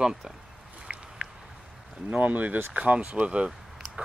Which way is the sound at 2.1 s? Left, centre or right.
Right.